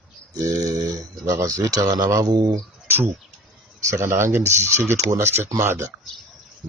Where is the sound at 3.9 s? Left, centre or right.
Right.